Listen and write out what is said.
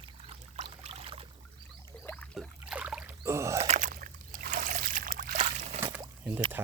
เห็นแต่